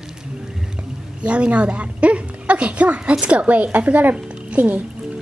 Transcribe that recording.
Yeah, we know that. Okay, come on, let's go. Wait, I forgot our thingy.